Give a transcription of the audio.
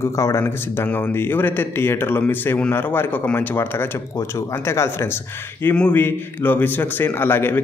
కావడానికి సిద్ధంగా ఉంది. ఎవరైతే థియేటర్లో మిస్ అయి ఉన్నారో వారికి ఒక మంచి వార్తగా చెప్పుకోవచ్చు. అంతేకాదు ఫ్రెండ్స్, ఈ మూవీలో విశ్వక్ సేన్ అలాగే.